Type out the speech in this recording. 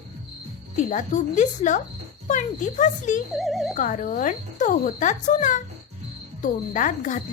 तिला तूप दिसलं, पण ती फसली, कारण तो होता चुना. तोंडात घातला.